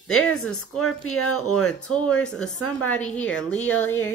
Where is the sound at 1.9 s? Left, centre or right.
Centre.